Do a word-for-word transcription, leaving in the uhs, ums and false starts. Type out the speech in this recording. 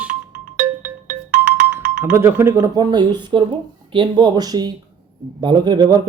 আমরা যখনই কোনো পণ্য ইউজ করব, কিনবো, অবশ্যই ভালো করে ব্যবহার।